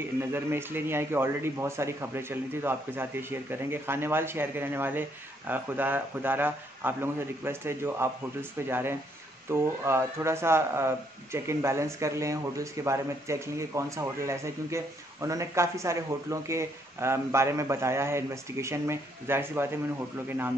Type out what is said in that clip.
नज़र में इसलिए नहीं आई कि ऑलरेडी बहुत सारी खबरें चल रही थी, तो आपके साथ ये शेयर करेंगे। खानेवाल शहर के रहने वाले खुदारा आप लोगों से रिक्वेस्ट है, जो आप होटल्स पे जा रहे हैं तो थोड़ा सा check in balance कर लें, होटल्स के बारे में चेक लेंगे कौन सा होटल ऐसा है, क्योंकि उन्होंने काफ़ी सारे होटलों के बारे में बताया है इन्वेस्टिगेशन में। जाहिर सी बात है मैं उन होटलों के नाम।